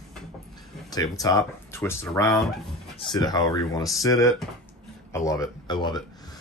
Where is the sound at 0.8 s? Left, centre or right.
Centre.